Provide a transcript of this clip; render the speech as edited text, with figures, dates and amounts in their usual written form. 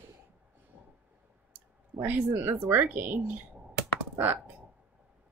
Why isn't this working? Fuck.